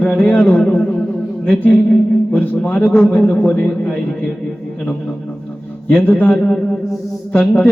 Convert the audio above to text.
അടയാളവും നെറ്റിയിൽ ഒരു സ്മാരകവും എന്ന പോലെ ആയിരിക്കണം. എന്തെന്നാൽ തന്റെ